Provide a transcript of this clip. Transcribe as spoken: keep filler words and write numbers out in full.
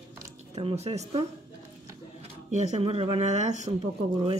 Quitamos esto y hacemos rebanadas un poco gruesas.